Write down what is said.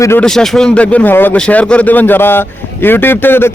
ভিডিওটি শেষ পর্যন্ত দেখবেন, ভালো লাগলে শেয়ার করে দেবেন। যারা ইউটিউব থেকে।